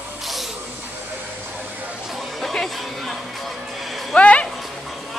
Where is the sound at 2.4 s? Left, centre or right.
Centre.